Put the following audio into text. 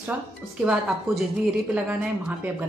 उसके बाद आपको जिस भी एरिया पे लगाना है वहाँ पे आप।